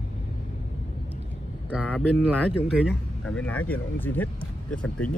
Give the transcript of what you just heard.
Cả bên lái thì cũng thế nhá, cả bên lái thì nó cũng zin hết cái phần kính.